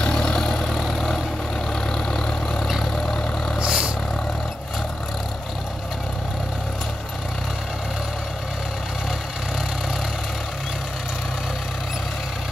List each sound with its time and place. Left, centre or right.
0.0 s vehicle: centre
3.5 s vehicle: right